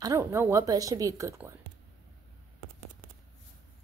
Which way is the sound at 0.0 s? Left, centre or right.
Centre.